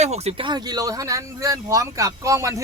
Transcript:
169 กิโลเท่านั้นเพื่อนพร้อมกับกล้องบันทึก